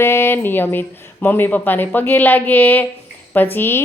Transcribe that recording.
નિયમિત મમ્મી પપ્પાને પગે લાગે, પછી.